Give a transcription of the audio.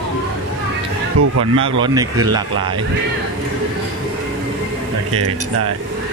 ผู้คนมากล้นในคืนหลากหลาย โอเค ได้